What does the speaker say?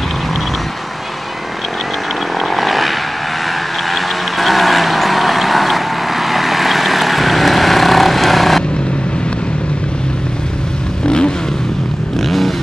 (no speech)